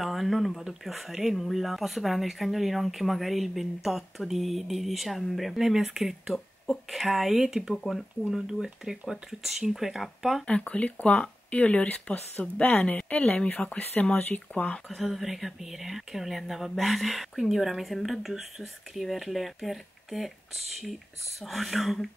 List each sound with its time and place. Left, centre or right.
0.0 s a sound: centre
0.6 s speech: centre
7.7 s speech: centre
8.3 s speech: centre
10.4 s speech: left
14.9 s speech: centre